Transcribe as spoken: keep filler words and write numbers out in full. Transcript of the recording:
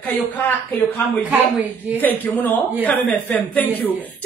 Kayuka Kayuka Mũingĩ. Ka Mũingĩ. Thank you mũno. Yes. Kameme F M, thank you. Yes, yes.